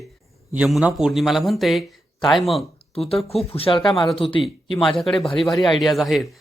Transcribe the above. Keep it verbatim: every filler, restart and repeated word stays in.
यमुना पौर्णिमाला म्हणते, काय मग, तू तर खूप हुशार काय मारत होती की माझ्याकडे भारी भारी आयडियाज आहेत.